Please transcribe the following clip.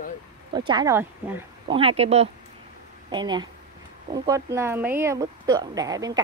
Có trái rồi. Có hai cây bơ. Đây nè. Cũng có mấy bức tượng để bên cạnh.